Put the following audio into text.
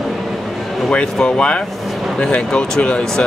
Wait for a while, then can go to the